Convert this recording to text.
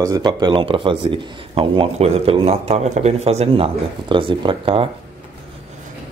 Fazer papelão pra fazer alguma coisa pelo Natal e acabei não fazendo nada. Vou trazer pra cá.